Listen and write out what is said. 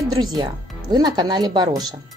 Друзья! Вы на канале Бароша.